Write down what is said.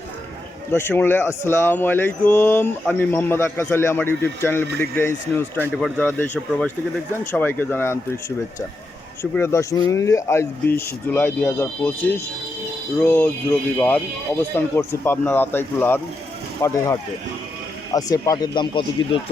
দর্শক মণ্ডলী, আসসালামু আলাইকুম। আমি মোহাম্মদ আক্কাস আলী, আমার YouTube channel BD grains news 24 যারা দেশ ও প্রবাস থেকে দেখছেন সবাইকে জানাই আন্তরিক শুভেচ্ছা। সুপ্রিয় দর্শক মণ্ডলী, আজ 20 জুলাই 2025 রোজ রবিবার অবস্থান করছি পাবনার আতাইকুলার পাটের হাটে। আজকে পাটের দাম কত কি?